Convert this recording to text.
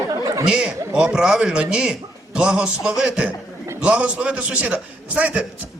Ні. О, правильно, ні. Благословити. Благословити сусіда. Знаєте,